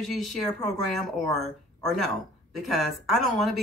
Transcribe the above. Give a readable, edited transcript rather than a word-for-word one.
EnergyShare program or no? Because I don't want to be